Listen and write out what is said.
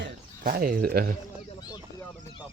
काय?